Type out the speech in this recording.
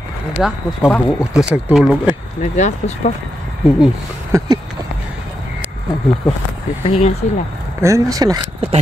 Nagakos pa. Pabuot na sa tulog eh. Nagakos pa. Ay, nako. Pahinga sila. Pahinga sila.